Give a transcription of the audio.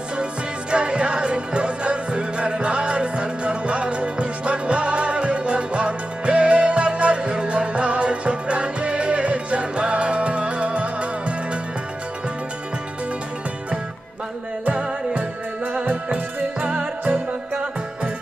Olsun sizge yarın, gözler sümerler, sarkarlar, duşmanlar yırlarlar, yırlarlar, yırlarlar, çöpreni içerler. Malleler, yerleler, kaçtılar çarmahka.